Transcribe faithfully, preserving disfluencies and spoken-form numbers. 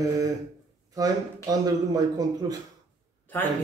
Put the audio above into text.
Time under the my control. Time.